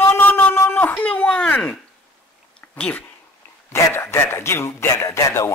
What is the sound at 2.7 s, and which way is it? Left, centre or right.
Speech, centre.